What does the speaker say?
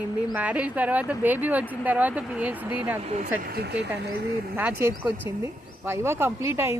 అయింది. మ్యారేజ్ తర్వాత బేబీ వచ్చిన తర్వాత పిహెచ్డి నాకు సర్టిఫికేట్ అనేది నా చేతికి వచ్చింది. వైవా కంప్లీట్ అయింది.